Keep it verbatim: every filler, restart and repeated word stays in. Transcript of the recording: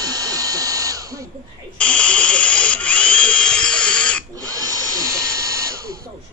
故障。那也不排除是因为方向盘或者是车上头的组合故障，才会造成。